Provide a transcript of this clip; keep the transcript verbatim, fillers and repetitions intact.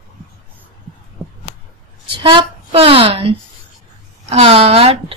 छप्पन, आठ।